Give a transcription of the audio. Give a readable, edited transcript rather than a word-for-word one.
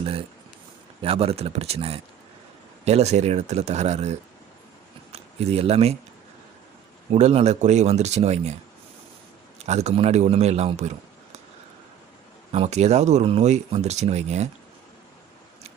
வியாபாரத்தில் பிரச்சனை, வேலை செய்கிற இடத்துல தகராறு, இது எல்லாமே உடல் நல குறைவு வந்துருச்சுன்னு வைங்க, அதுக்கு முன்னாடி ஒன்றுமே இல்லாமல் போயிடும். நமக்கு ஏதாவது ஒரு நோய் வந்துருச்சுன்னு வைங்க.